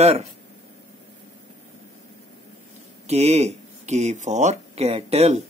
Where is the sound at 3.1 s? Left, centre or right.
Right.